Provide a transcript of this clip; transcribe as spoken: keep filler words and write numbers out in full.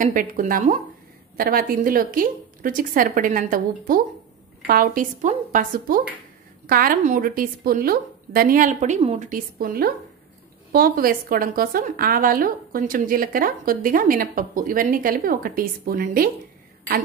పెట్టుకుందాము. తర్వాత ఇందులోకి రుచికి సరిపడినంత ఉప్పు, పావు టీ స్పూన్ పసుపు, కారం మూడు టీ స్పూన్లు, ధనియాల పొడి మూడు టీ స్పూన్లు, పోపు వేసుకోవడం కోసం ఆవాలు, కొంచెం జీలకర్ర, కొద్దిగా మినప్పప్పు, ఇవన్నీ కలిపి ఒక టీ స్పూన్ అండి.